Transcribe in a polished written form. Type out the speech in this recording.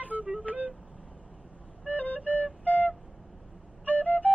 (no speech)